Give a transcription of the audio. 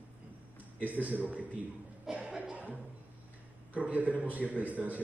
Este es el objetivo, ¿no? Creo que ya tenemos cierta distancia.